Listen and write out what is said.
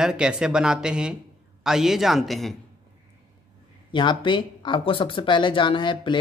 कैसे बनाते हैं आइए जानते हैं। यहाँ पे आपको सबसे पहले जाना है प्ले।